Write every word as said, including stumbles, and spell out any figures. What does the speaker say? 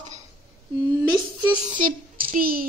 Mississippi.